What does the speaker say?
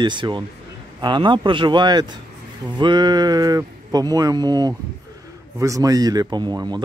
Одессе он. А она проживает в, по-моему, в Измаиле, по-моему, да?